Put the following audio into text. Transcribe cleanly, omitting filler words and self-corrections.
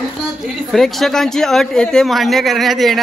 प्रेक्षकांची अट येथे मान्य करण्यात येणार.